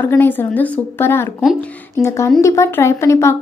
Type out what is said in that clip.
Organiser வந்து சூப்பராக இருக்கும். நீங்கள் கண்டிப்பாக ட்ரை பண்ணி பார்க்கணும்.